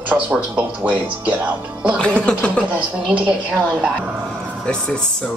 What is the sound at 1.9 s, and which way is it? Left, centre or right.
Speech, centre.